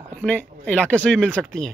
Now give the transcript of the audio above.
अपने इलाके से भी मिल सकती हैं।